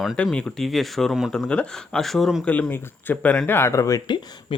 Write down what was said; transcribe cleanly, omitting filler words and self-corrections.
అంటే మీకు TVS showroom ఉంటుంది కదా, ఆ షోరూమ్కి వెళ్ళి మీకు చెప్పారంటే ఆర్డర్ పెట్టి మీకు.